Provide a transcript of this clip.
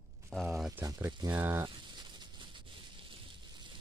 Jangkriknya.